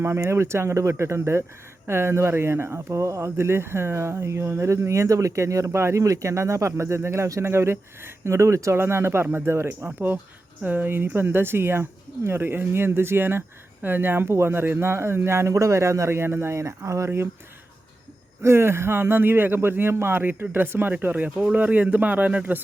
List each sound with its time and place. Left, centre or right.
0.3 s speech: right
5.7 s speech: right
6.0 s speech: right
7.4 s speech: right
8.7 s speech: right
18.4 s speech: right